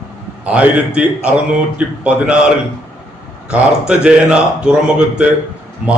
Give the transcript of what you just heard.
1616 കാർത്തജേന തുറമുഖത്ത്.